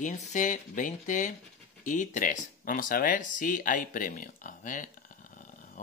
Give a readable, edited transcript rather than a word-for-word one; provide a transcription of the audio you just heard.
15, 20 y 3. Vamos a ver si hay premio. A ver.